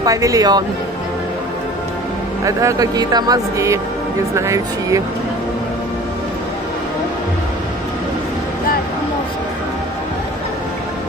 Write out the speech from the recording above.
Павильон. Это какие-то мозги, не знаю чьи. Да, это мозг.